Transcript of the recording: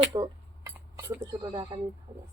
তো ছোটো ছোটো ডাঁটা দিয়ে ভালো।